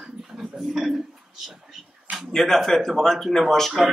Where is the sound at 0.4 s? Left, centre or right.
Centre.